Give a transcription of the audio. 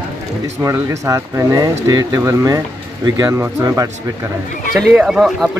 इस मॉडल के साथ मैंने स्टेट लेवल में विज्ञान महोत्सव में पार्टिसिपेट करा है। चलिए अब हम।